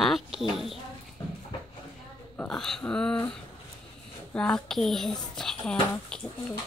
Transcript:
Rocky. Rocky, his tail cute.